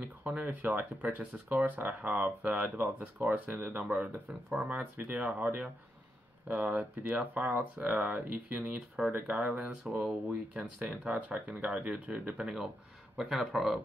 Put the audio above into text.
Unicorner. If you like to purchase this course, I have developed this course in a number of different formats, video, audio, PDF files. If you need further guidance, well, we can stay in touch. I can guide you to depending on what kind of